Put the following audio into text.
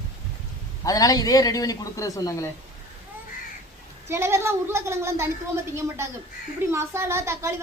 அதனால இதே ரெடி பண்ணி கொடுக்குறது சொன்னாங்களே. சில பேர்லாம் உருளைக்கிழங்குலாம் தனித்துவமா திங்க மாட்டாங்க. இப்படி மசாலா தக்காளி.